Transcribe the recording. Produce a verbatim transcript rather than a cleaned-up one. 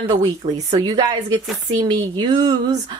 The weekly. So you guys get to see me use